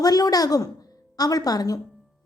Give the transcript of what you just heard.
ഓവർലോഡാകും, അവൾ പറഞ്ഞു.